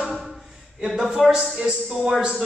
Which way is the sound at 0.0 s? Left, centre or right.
Centre.